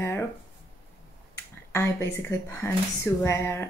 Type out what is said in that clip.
I basically plan to wear.